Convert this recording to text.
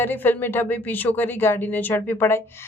ફિલ્મી ઢબે પીછો કરી ગાડીને ઝડપી પડાઈ.